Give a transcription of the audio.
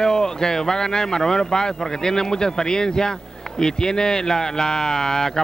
Creo que va a ganar el Maromero Páez porque tiene mucha experiencia y tiene la